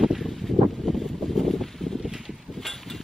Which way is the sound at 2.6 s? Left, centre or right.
Centre.